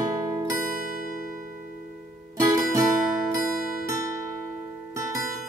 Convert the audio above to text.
(no speech)